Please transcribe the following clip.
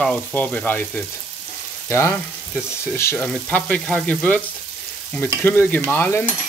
Vorbereitet. Ja, das ist mit Paprika gewürzt und mit Kümmel gemahlen.